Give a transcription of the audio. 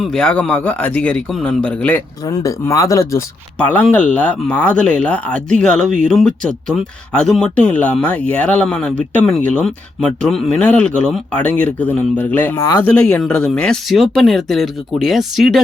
வேகமாக அதிகரிக்கும் நண்பர்களே. 2. மாதுளை ஜூஸ். பழங்களில் மாதுளையில் அதிக அளவு இரும்பு சத்தும் அது மட்டும் இல்லாமல் ஏராளமான விட்டமின்களும் மற்றும் மினரல்களும் அடங்கியிருக்குது நண்பர்களே. மாதுளை என்றதுமே சிவப்பு நிறத்தில் இருக்கக்கூடிய சீடல்.